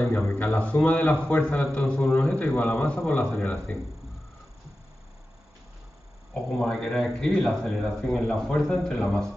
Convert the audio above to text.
Dinámica. La suma de las fuerzas que actúan sobre un objeto es igual a la masa por la aceleración. O como la quieras escribir, la aceleración es la fuerza entre la masa.